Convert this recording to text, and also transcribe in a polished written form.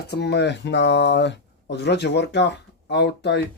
Co mamy na odwrocie worka? Altai.